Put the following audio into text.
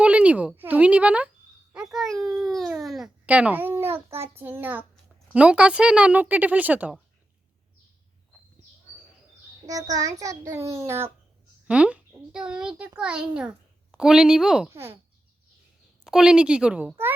কোলে নিব, তুমি নিবা না? এখন নিও না। কেন? আমি নখ আছে, নখ। নখ আছে না, নখ কেটে ফেলছে তো। দেখো, তুমি নখ। হুম। তুমি তো কই না। কোলে নিব? হ্যাঁ। কোলে নি কি করব?